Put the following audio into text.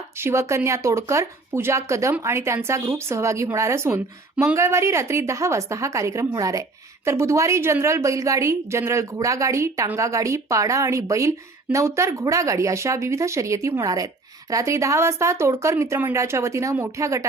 शिवकन्या तोडकर, पूजा कदम आणि त्यांचा ग्रुप सहभागी होणार असून मंगळवारी रात्री 10 वाजता हा कार्यक्रम होणार आहे. तर बुधवारी जनरल बैलगाडी, जनरल घोडागाडी, टांगागाडी, पाडा आणि बैल, नवतर घोडागाडी अशा विविध शर्यती होणार आहेत. रात्री 10 वाजता तोडकर मित्रमंडळाच्या वतीनं मोठ्या गटात.